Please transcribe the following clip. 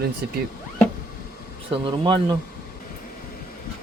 Принципі, все нормально.